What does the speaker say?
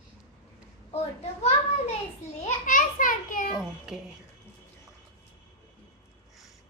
वो तो वॉवल है, इसलिए ऐसा गया। ओके।